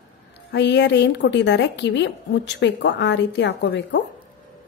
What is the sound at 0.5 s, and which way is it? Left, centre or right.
Speech, left.